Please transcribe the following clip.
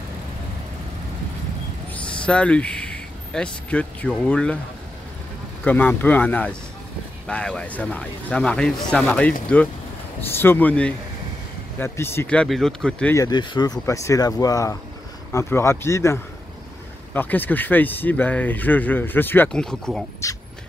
Salut, est-ce que tu roules comme un peu un naze? Bah ouais, ça m'arrive de saumonner. La piste cyclable est de l'autre côté, il y a des feux, faut passer la voie un peu rapide. Alors qu'est-ce que je fais ici? Ben, je suis à contre-courant.